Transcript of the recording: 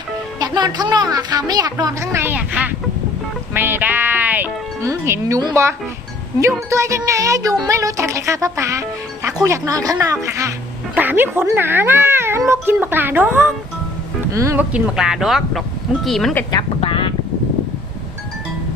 อยากนอนข้างนอกอะค่ะ ไม่อยากนอนข้างในอะค่ะ ไม่ได้เห็นยุงบ่ ยุงตัวยังไงอะยุงไม่รู้จักเลยค่ะป้าป๋าสาคูอยากนอนข้างนอกอะค่ะป่ามีขนหนานะมันบ่กินบักหลาดอก บ่กินบักลาดอกดอกเมื่อกี้มันก็จับบักลา